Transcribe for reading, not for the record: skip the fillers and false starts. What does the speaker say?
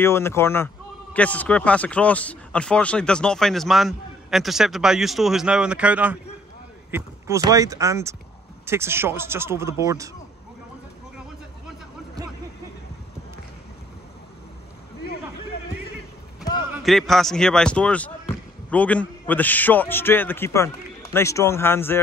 In the corner, gets the square pass across, unfortunately does not find his man. Intercepted by Yusto, who's now on the counter. He goes wide and takes a shot, it's just over the board. Great passing here by Stores. Rogan with a shot straight at the keeper. Nice strong hands there.